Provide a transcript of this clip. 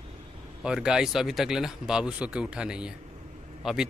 और गाइस अभी तक लेना बाबू सो के उठा नहीं है, अभी।